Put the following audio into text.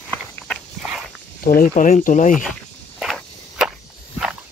Tulay pa rin, tulay.